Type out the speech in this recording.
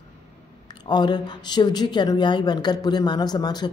और शिवजी के अनुयायी बनकर पूरे मानव समाज का।